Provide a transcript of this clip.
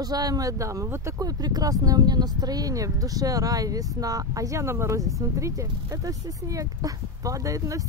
Уважаемые дамы, вот такое прекрасное у меня настроение, в душе рай, весна, а я на морозе, смотрите, это все снег падает на